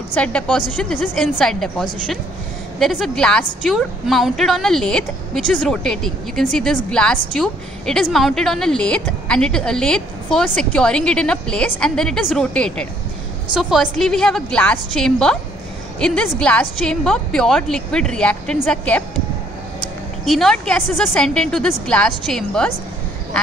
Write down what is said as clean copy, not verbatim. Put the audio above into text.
Outside deposition, this is inside deposition. There is a glass tube mounted on a lathe which is rotating. You can see this glass tube, it is mounted on a lathe, and it a lathe for securing it in a place, and then it is rotated. So firstly we have a glass chamber. In this glass chamber, pure liquid reactants are kept. Inert gases are sent into this glass chambers.